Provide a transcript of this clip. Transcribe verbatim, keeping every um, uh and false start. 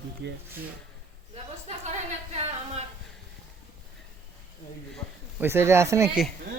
ব্যবস্থা করেন একটা আমার। ওই সাইডে আছে নাকি?